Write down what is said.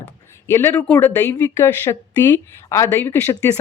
ಎಲ್ಲರೂ ಕೂಡ ದೈವಿಕ ಶಕ್ತಿ, ಆ ದೈವಿಕ ಶಕ್ತಿಯ.